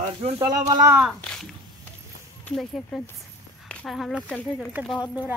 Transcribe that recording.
अर्जुन टोला वाला। देखिए फ्रेंड्स, और हम लोग चलते चलते बहुत दूर।